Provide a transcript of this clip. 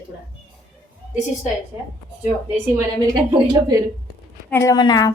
થોડા દેશી સ્ટાઇલ છે. જો, દેશી મને અમેરિકન કેટલો ફેર. એટલે મને આ.